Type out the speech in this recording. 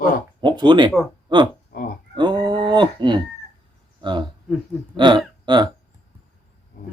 60 นี่ เออ เออ โอ้ เออ เออ เออ